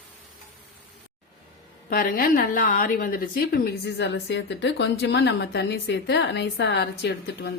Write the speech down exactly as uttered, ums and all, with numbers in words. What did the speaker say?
பாருங்க, நல்லா ஆறி வந்துடுச்சு. இப்போ மிக்சி ஜாரில் சேர்த்துட்டு கொஞ்சமாக நம்ம தண்ணி சேர்த்து நைஸாக அரைச்சி எடுத்துட்டு வந்து.